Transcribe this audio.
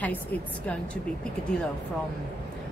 Case, it's going to be picadillo from